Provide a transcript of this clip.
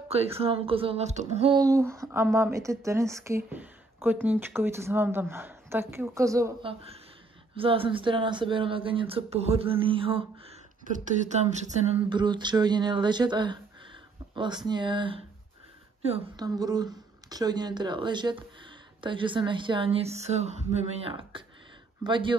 Kolik jsem vám ukazovala v tom haulu a mám i ty tenisky kotníčkový, co jsem vám tam taky ukazovala. Vzala jsem si teda na sebe jenom takhle něco pohodlného, protože tam přece jenom budu 3 hodiny ležet a vlastně jo, tam budu 3 hodiny teda ležet, takže jsem nechtěla nic, co by mi nějak vadilo.